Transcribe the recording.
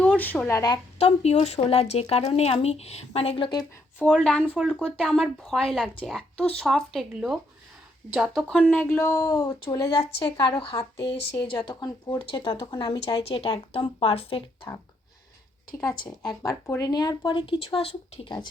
Pure solar, একদম pure solar, যে কারণে আমি মানে এগুলোকে ফোল্ড আনফোল্ড করতে আমার ভয় লাগছে, এত সফট এগুলো। যতক্ষণ না এগুলো চলে যাচ্ছে কারো হাতে, সে যতক্ষণ পরছে ততক্ষণ আমি চাইছি এটা একদম পারফেক্ট থাক, ঠিক আছে। একবার পরে নেওয়ার পরে কিছু আসুক, ঠিক আছে।